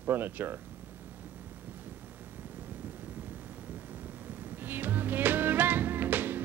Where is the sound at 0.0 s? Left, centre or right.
Right.